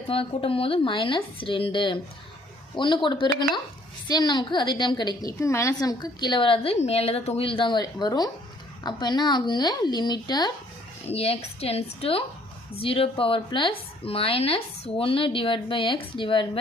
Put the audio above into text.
கூட்டும் போது மைனஸ் ரெண்டு. ஒன்று கூட பெருக்குனா சேம் நமக்கு அதே டேர்ம் கிடைக்கும். இப்போ மைனஸ் நமக்கு கீழே வராது, மேலே தான் தொகுதியில் தான் வரும். அப்போ என்ன ஆகுங்க? Limit x tends to zero power plus minus ஒன்று divide by x divide by.